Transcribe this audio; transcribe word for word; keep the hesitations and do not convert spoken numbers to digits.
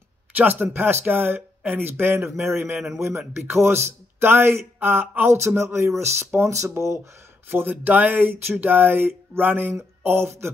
Justin Pascoe and his band of merry men and women, because they are ultimately responsible for the day-to-day running of the